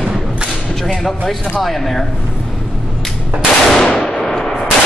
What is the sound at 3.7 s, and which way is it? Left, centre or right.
Gunshot, centre.